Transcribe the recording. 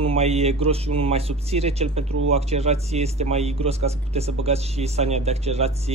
Unul mai gros și unul mai subțire. Cel pentru accelerație este mai gros ca să puteți să băgați și sania de accelerație.